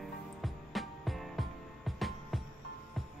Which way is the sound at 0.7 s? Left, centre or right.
Centre.